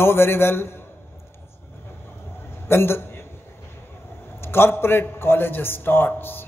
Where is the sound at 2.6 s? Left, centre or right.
Left.